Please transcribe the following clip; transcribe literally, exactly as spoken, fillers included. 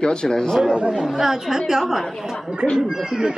裱起来是三百五。啊，全裱好了。